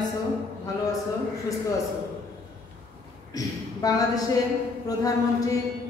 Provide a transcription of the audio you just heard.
আছো, ভালো আছো, সুস্থ আছো। বাংলাদেশের প্রধানমন্ত্রী।